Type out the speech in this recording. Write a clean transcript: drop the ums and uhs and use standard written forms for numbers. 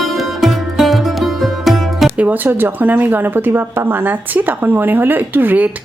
এবছর যখন আমি গণপতি বাপ্পা বানাচ্ছি তখন মনে হলো একটু রেড